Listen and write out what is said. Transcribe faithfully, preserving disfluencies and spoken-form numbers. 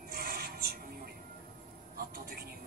自分より圧倒的に。